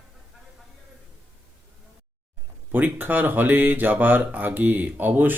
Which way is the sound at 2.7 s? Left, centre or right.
Right.